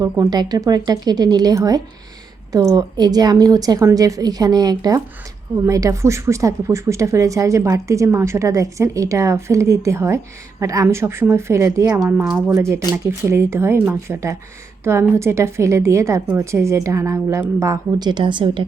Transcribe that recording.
কোনটা একটার পর একটা কেটে নিলে হয়। তো এই যে আমি হচ্ছে এখন যে এখানে একটা এটা ফুসফুস থাকে, ফুসফুসটা ফেলে আর যে বাড়তি যে মাংসটা দেখছেন এটা ফেলে দিতে হয়। বাট আমি সবসময় ফেলে দিই, আমার মাও বলে যে এটা নাকি ফেলে দিতে হয় এই মাংসটা। তো আমি হচ্ছে এটা ফেলে দিয়ে তারপর হচ্ছে যে ডানাগুলা বাহুর যেটা আছে ওইটা।